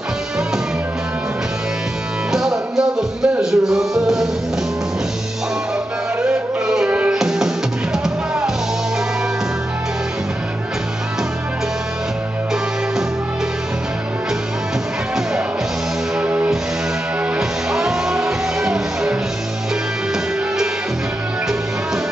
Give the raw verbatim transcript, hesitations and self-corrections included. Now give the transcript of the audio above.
Not another measure of the automatic blues. Come on.